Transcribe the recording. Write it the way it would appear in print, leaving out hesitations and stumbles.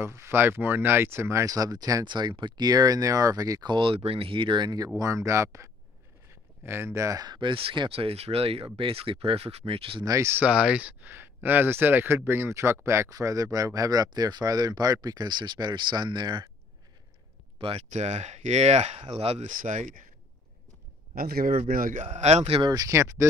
5 more nights, I might as well have the tent so I can put gear in there, or if I get cold, I bring the heater in and get warmed up. And but this campsite is really basically perfect for me. It's just a nice size. And as I said, I could bring the truck back farther, but I have it up there farther in part because there's better sun there. But yeah, I love this site. I don't think I've ever been like, I don't think I've ever camped this.